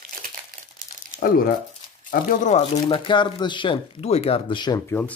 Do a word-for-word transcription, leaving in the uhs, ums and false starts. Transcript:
Allora, abbiamo trovato una card champ- due card Champions.